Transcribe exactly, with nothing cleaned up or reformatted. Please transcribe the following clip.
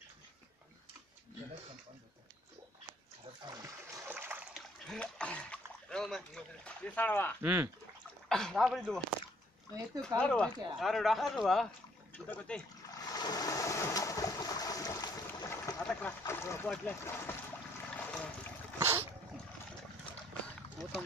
ಹ್ಮ್.